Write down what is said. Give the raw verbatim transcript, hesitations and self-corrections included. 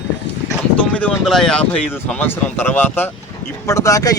పంతొమ్మిది వందల యాభై ఐదు సంవత్సరం తర్వాత ఇప్పటిదాకా.